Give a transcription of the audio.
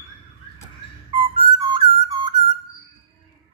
(no speech)